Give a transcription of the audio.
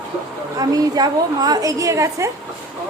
আমি যাব, মা এগিয়ে গেছে।